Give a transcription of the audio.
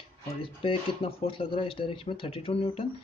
और इस पर कितना फोर्स लग रहा है इस डायरेक्शन में, 32 न्यूटन।